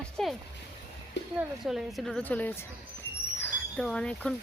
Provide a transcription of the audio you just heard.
আসছে না, না চলে গেছে, ডোডো চলে গেছে। তো অনেকক্ষণ।